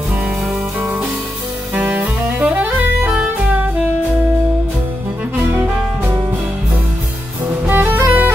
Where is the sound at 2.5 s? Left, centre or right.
Right.